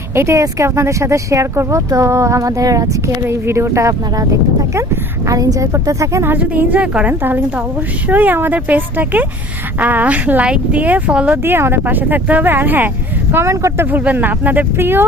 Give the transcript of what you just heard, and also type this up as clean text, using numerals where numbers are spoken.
এটাই আজকে আপনাদের সাথে শেয়ার করব। তো আমাদের আজকের এই ভিডিওটা আপনারা দেখতে থাকেন আর এনজয় করতে থাকেন। আর যদি এনজয় করেন তাহলে কিন্তু অবশ্যই আমাদের পেজটাকে লাইক দিয়ে, ফলো দিয়ে আমাদের পাশে থাকতে হবে। আর হ্যাঁ, কমেন্ট করতে ভুলবেন না আপনাদের প্রিয়।